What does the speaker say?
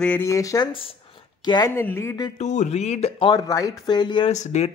Variations can lead to read or write failures, data